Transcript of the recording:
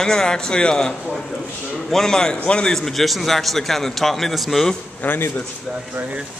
I'm going to actually, one of these magicians actually kind of taught me this move, and I need this deck right here.